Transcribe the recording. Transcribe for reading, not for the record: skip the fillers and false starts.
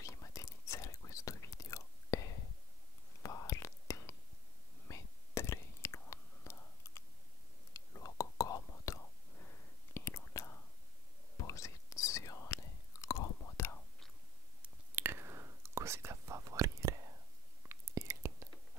Prima di iniziare questo video è farti mettere in un luogo comodo, in una posizione comoda, così da favorire il